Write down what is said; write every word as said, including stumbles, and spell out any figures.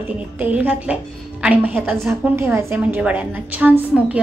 तिने तेल घातलंय आणि मग हे आता झाकून ठेवायचे, म्हणजे वड्यांना छान स्मोकी.